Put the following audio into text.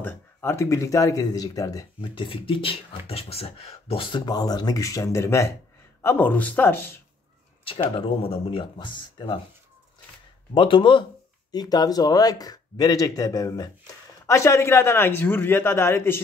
Artık birlikte hareket edeceklerdi. Müttefiklik Antlaşması. Dostluk bağlarını güçlendirme. Ama Ruslar çıkarları olmadan bunu yapmaz. Devam. Batum'u ilk taviz olarak verecek TBMM. Aşağıdakilerden hangisi hürriyet, adalet, eşitlik